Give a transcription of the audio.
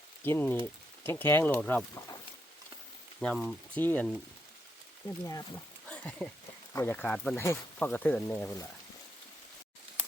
กินนี่แข็งๆโลดครับ ยำซี่อัน หยาบๆบ่ บ่อยากขาดปานใด พอกระเทือนแน่พุ่นล่ะ